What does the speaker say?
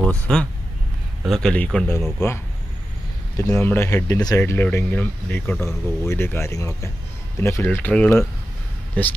ഹോസ് അതൊക്കെ ലീക്കുണ്ടോ നോക്കുക. പിന്നെ നമ്മുടെ ഹെഡിന്റെ സൈഡിൽ എവിടെയെങ്കിലും ലീക്കുണ്ടോ നോക്കുക, ഓയിൽ കാര്യങ്ങളൊക്കെ. പിന്നെ ഫിൽറ്ററുകൾ ജസ്റ്റ്.